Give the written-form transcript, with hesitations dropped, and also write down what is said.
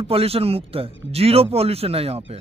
Pollution मुक्त है, zero pollution है यहाँ पे।